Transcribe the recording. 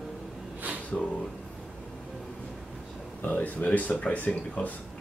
So it's very surprising because